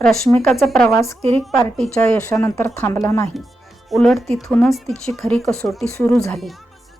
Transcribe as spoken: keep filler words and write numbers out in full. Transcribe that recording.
रश्मिकाचा प्रवास किरिक पार्टीच्या यशानंतर थांबला नाही. उलट तिथूनच तिची खरी कसोटी सुरू झाली.